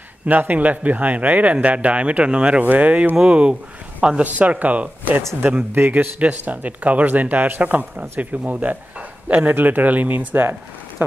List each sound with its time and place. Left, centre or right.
0.3 s speech: right
2.6 s speech: right
11.0 s a sound: right